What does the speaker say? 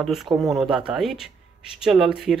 Adus comun odată aici și celălalt fir.